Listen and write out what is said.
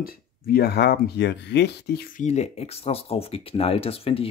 Wir haben hier richtig viele Extras drauf geknallt. Das finde ich